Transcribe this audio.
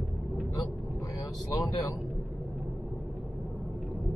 Oh, we are slowing down.